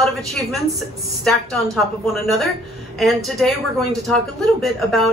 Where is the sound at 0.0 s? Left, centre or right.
Centre.